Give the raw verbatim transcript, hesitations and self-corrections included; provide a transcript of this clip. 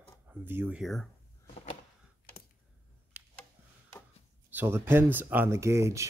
View here. So the pins on the gauge.